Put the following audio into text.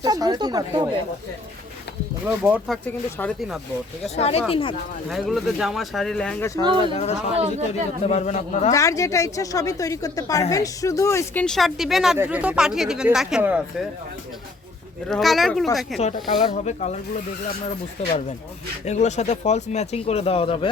দ্রুত করতে হবে। এগুলো বড় থাকছে কিন্তু 3.5 হাত বড়, ঠিক আছে? 3.5 হাত। হ্যাঁ, এগুলোতে জামা, শাড়ি, লেহেঙ্গা, শাড়ি, গারারা সব কিছু তৈরি করতে পারবেন আপনারা। যার যেটা ইচ্ছা সবই তৈরি করতে পারবেন, শুধু স্ক্রিনশট দিবেন আর দ্রুত পাঠিয়ে দিবেন। দেখেন কালার আছে, এটা হবে কালারগুলো দেখেন। ছয়টা কালার হবে, কালারগুলো দেখলে আপনারা বুঝতে পারবেন। এগুলোর সাথে ফলস ম্যাচিং করে দেওয়া যাবে।